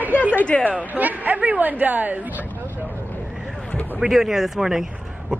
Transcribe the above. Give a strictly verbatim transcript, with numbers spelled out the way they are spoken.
Yes, I do. Everyone does. What are we doing here this morning? We're